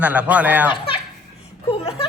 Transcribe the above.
นั่นแหละพ่อแล้ว คุ้มแล้ว